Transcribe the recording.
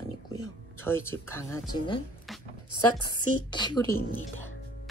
아니고요. 저희 집 강아지는 섹시 큐리입니다.